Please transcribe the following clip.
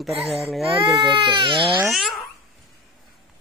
Ntar sayang ya, ambil bebek ya.